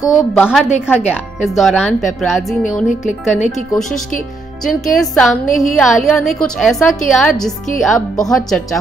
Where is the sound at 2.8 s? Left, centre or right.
Left.